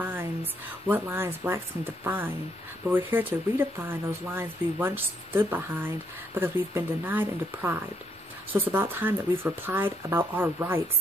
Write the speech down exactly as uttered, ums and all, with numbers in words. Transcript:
What lines blacks can define, but we're here to redefine those lines we once stood behind because we've been denied and deprived. So it's about time that we've replied about our rights.